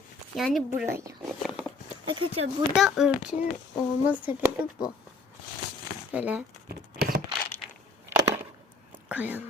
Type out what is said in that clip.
Yani buraya. Arkadaşlar, burada örtünün olma sebebi bu. Böyle koyalım.